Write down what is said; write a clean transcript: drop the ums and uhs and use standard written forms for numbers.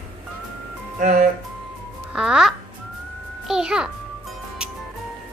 Hak. Eh, hak.